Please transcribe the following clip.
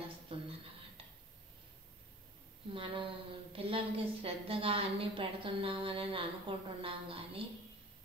వస్తుందన్నమాట. మనం పిల్లలకి శ్రద్ధగా అన్నీ పెడుతున్నామని అనుకుంటున్నాం, కానీ.